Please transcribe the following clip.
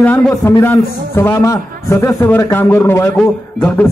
संविधानको संविधान सभामा सदस्य भएर काम गर्नुभएको जगदीश।